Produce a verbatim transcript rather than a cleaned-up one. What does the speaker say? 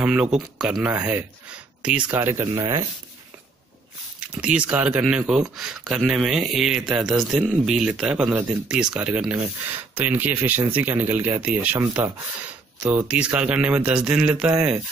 हम लोग को करना है, तीस कार्य करना है। तीस कार्य करने को करने में ए लेता है दस दिन, बी लेता है पंद्रह दिन, तीस कार्य करने में। तो इनकी एफिशिएंसी क्या निकल के आती है, क्षमता। तो तीस कार्य करने में दस दिन लेता है।